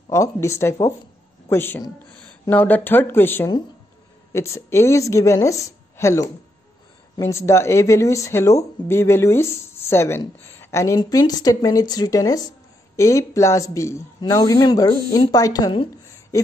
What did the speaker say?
Of this type of question. Now the third question, it's A is given as hello, means the A value is hello, B value is 7, and in print statement it's written as A plus B. Now remember, in Python, if